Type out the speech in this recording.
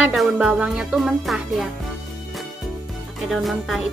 Daun bawangnya tuh mentah dia. Pakai daun mentah.